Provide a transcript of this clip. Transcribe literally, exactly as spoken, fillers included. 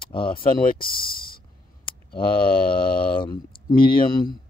Uh, Fenwick's uh, medium.